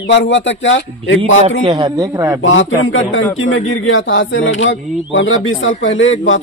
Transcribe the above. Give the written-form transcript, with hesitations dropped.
एक बार हुआ था क्या, एक बाथरूम है, देख रहा है, बाथरूम का टंकी में गिर गया था आज से लगभग 15-20 साल पहले। एक।